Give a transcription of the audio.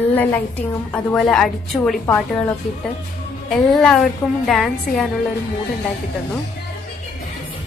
നല്ല ലൈറ്റിങ്ങും അതുപോലെ അടിച്ചുപൊളി പാട്ടുകളൊക്കെ ഇട്ട് എല്ലാവർക്കും ഡാൻസ് ചെയ്യാനുള്ള ഒരു മൂഡ് ഉണ്ടാക്കി തന്നു.